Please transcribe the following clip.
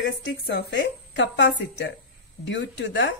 Characteristics of a capacitor due to the